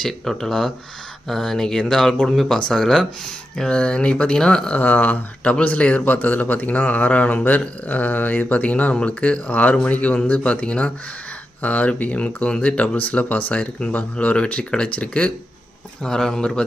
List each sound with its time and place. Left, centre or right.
0.0 s speech: centre
4.8 s speech: left